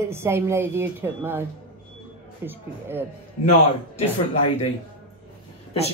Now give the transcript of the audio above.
The same lady who took my prescription? No, different lady. But